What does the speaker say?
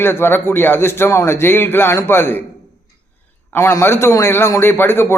வரக்கூடிய அதிர்ஷ்டம் அவனை ஜெயிலுக்கெல்லாம் அனுப்பாது. அவனை மருத்துவமனையிலலாம் கொண்டு போய் படுக்க.